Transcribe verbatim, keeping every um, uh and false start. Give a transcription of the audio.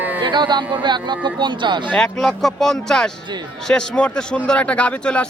এটাও দাম পড়বে এক লক্ষ পঞ্চাশ। এক লক্ষ পঞ্চাশ। জি। শেষ মুহূর্তে সুন্দর একটা গাভী চলে আসছে।